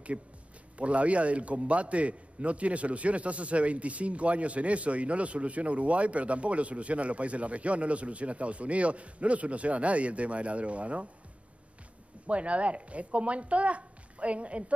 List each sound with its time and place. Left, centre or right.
0.7 s a man's voice: right
12.3 s a man's voice: right